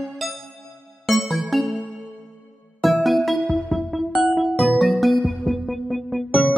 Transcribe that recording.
(no speech)